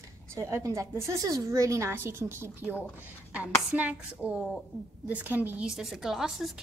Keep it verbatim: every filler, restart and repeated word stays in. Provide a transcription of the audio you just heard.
So it opens like this. This is really nice. You can keep your um, snacks, or this can be used as a glasses.